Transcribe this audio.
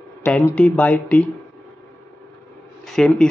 Tan t by t. Same.